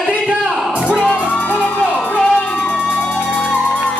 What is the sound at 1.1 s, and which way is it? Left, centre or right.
Music, left.